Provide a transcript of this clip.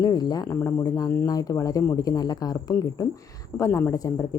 ഒന്നുമില്ല. നമ്മുടെ മുടി നന്നായിട്ട് വളരും, മുടിക്ക് നല്ല കറുപ്പും കിട്ടും. അപ്പോൾ നമ്മുടെ ചെമ്പരത്തി.